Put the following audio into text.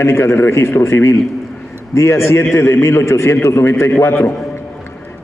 Del Registro Civil. Día 7 de 1894.